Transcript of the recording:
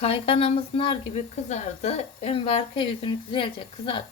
Kayganamız nar gibi kızardı. Ön ve arka yüzünü güzelce kızart.